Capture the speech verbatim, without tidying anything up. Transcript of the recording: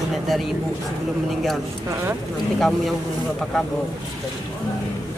Dari ibu sebelum meninggal. Nanti kamu yang bunuh bapak kamu.